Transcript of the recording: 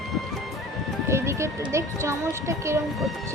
এইদিকে তো দেখ চামচটা কিরম করছে।